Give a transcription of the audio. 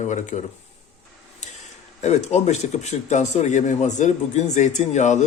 Bırakıyorum. Evet, 15 dakika pişirdikten sonra yemeğim hazır. Bugün zeytinyağlı.